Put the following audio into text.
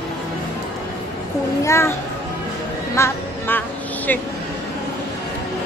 Kounya, m ap mache.